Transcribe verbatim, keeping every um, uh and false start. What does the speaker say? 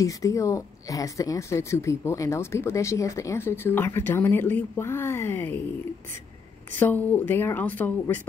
She still has to answer to people, and those people that she has to answer to are predominantly white. So they are also responsible.